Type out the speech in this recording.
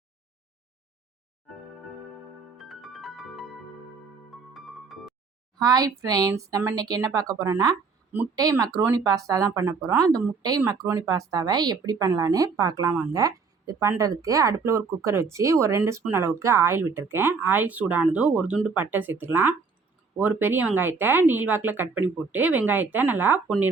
Hi friends, நம்ம இன்றைக்கி என்ன பார்க்க போகிறோன்னா முட்டை மக்ரோனி பாஸ்தா தான் பண்ண போகிறோம். இந்த முட்டை மக்ரோனி பாஸ்தாவை எப்படி பண்ணலான்னு பார்க்கலாம் வாங்க. இது பண்ணுறதுக்கு அடுப்பில் ஒரு குக்கர் வச்சு ஒரு 2 ஸ்பூன் அளவுக்கு ஆயில் விட்டுருக்கேன். ஆயில் சூடானதும் ஒரு துண்டு பட்டை சேர்த்துக்கலாம். ஒரு பெரிய வெங்காயத்தை நீள்வாக்கில் கட் பண்ணி போட்டு வெங்காயத்தை நல்லா பொன்னிறமாக.